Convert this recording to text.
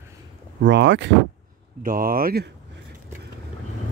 Rock, dog.